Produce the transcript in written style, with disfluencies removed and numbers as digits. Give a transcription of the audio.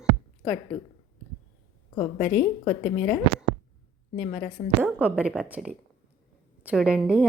కట్టు, కొబ్బరి, కొత్తిమీర, నిమ్మరసంతో కొబ్బరి పచ్చడి. చూడండి.